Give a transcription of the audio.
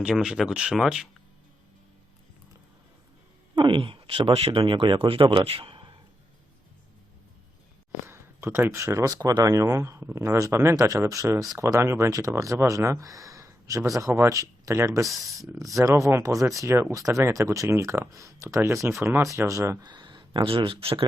Będziemy się tego trzymać. No i trzeba się do niego jakoś dobrać. Tutaj przy rozkładaniu należy pamiętać, ale przy składaniu będzie to bardzo ważne, żeby zachować tak jakby zerową pozycję ustawienia tego czujnika. Tutaj jest informacja, że należy przekręcić.